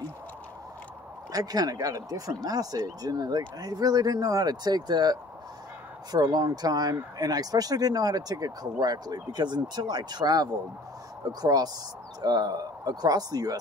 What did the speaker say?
I kind of got a different message, and like I really didn't know how to take that for a long time, and I especially didn't know how to take it correctly, because until I traveled across the U.S.